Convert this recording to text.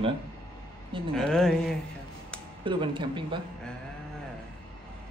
นะ นิดนึง เออนี่ ก็ดูเป็นแคมปิ้งปะ อ่า